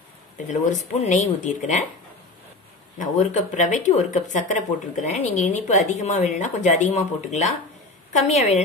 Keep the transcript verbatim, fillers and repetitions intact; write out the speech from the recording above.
இதில் ஒரு ஸ்பூன் நெய் ஊற்றிருக்கிறேன். நான் ஒரு கப் ரவைக்கு ஒரு கப் சர்க்கரை போட்டிருக்கிறேன். நீங்கள் இனிப்பு அதிகமாக வேணும்னா கொஞ்சம் அதிகமாக போட்டுக்கலாம், கம்மியாக வேணும்னா.